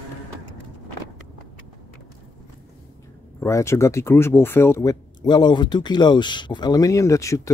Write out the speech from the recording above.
Right, so got the crucible filled with well over 2 kilos of aluminium. That should